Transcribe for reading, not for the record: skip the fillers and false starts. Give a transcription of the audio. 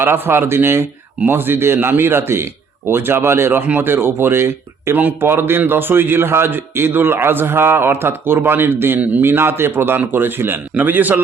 আরাফার দিনে মসজিদে নামিরাতে ও জাবালে রহমতের উপরে এবং পরদিন 10ই জিলহাজ ঈদুল আজহা অর্থাৎ কুরবানির দিন মিনাতে প্রদান করেছিলেন। নবীজি।